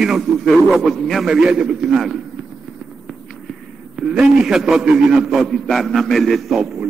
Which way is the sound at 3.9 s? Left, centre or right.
Centre.